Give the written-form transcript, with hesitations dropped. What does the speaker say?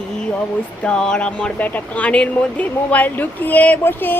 কি অবস্থা! আর আমার বেটা কানের মধ্যে মোবাইল ঢুকিয়ে বসে।